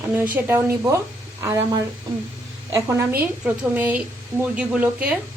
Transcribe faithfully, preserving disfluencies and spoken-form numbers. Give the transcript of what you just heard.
আমি সেটাও নিব। আর আমার এখন আমি প্রথমেই মুরগিগুলোকে।